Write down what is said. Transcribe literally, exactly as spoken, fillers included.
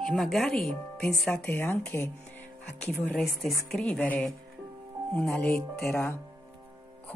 E magari pensate anche a chi vorreste scrivere una lettera.